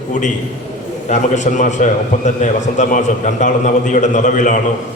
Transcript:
കൂടി രാമകൃഷ്ണൻ മാഷ് ഒപ്പം തന്നെ വസന്ത മാഷും രണ്ടാളും അവധിയുടെ നിറവിലാണ്.